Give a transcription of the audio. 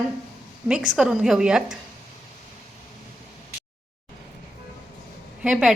Mix करून घेऊयात. हे.